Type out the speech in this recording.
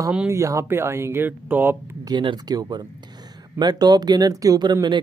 हम यहाँ पे आएंगे टॉप गेनर्स के ऊपर। मैं टॉप गेनर्स के ऊपर मैंने